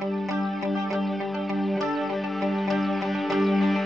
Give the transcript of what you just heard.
(no speech)